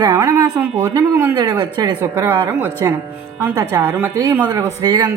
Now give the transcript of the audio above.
శ్రావణమాసం పూర్ణిమకు ముందడి వచ్చేడి శుక్రవారం వచ్చాను. అంత చారుమతి మొదలగు స్త్రీలందరూ.